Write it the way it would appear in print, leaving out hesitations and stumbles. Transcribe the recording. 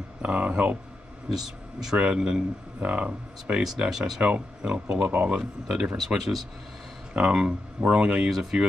Help, just shred and then space dash dash help. It'll pull up all the different switches. We're only going to use a few of